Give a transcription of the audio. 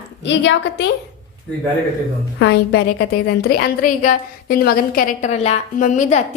ಈಗ ಯಾವ ಕತಿ? ಈಗ ಬೇರೆ ಕತೆ ಇದು ಅಂತ. ಹಾಂ, ಈಗ ಬೇರೆ ಕತೆ ಐತಂತ್ರಿ. ಅಂದ್ರೆ ಈಗ ನಿನ್ನ ಮಗನ ಕ್ಯಾರೆಕ್ಟರ್ ಅಲ್ಲ, ಮಮ್ಮಿದ ಅತ್ತಿ.